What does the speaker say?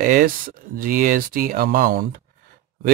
SGST amount will